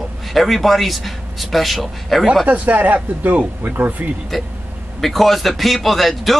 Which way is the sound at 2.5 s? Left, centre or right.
Right.